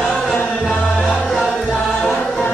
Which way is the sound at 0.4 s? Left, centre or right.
Left.